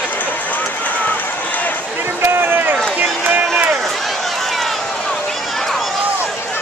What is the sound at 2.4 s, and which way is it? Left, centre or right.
Run, right.